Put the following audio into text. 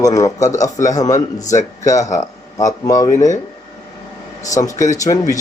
പറഞ്ഞു, ഖദ് അഫ്ലഹ മൻ സക്കാഹ, ആത്മാവിനെ സംസ്കരിച്ചവൻ.